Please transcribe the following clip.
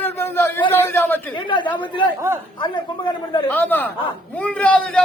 இரண்டாவது ஜாமத்தில். இரண்டாவது ஜாமத்திலே அண்ணன் கும்பகர்ணன் பிறந்தாரு. ஆமா. மூன்றாவது.